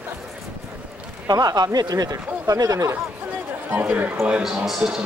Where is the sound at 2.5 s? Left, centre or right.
Right.